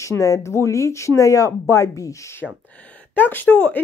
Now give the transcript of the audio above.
Двуличная бабища. Так что,